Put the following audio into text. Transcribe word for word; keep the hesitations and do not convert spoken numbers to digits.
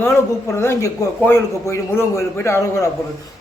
கூப்பிட்றது இங்கே கோ கோயிலுக்கு போயிட்டு, முருகன் கோயிலுக்கு போயிட்டு அரோகரா போடுறது.